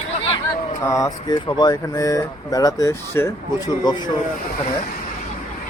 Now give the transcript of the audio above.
আজকে সবাই এখানে বেড়াতে এসছে, প্রচুর দর্শক এখানে।